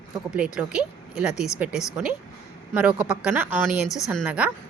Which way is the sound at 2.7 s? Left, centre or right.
Centre.